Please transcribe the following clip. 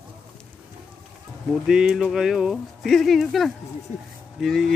Modelo kayo. Sige, sige, okay lang.